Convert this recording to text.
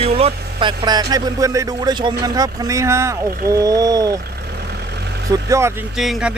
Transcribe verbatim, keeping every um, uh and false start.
วิวรถแปลกๆ ให้เพื่อนๆได้ดูได้ชมกันครับคันนี้ฮะ โอ้โห สุดยอดจริงๆคัน